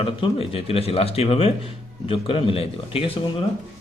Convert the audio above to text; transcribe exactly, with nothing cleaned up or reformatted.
আটাত্তর, এই যে তিরাশি, লাস্টে এইভাবে যোগ করে মিলাই দেওয়া। ঠিক আছে বন্ধুরা।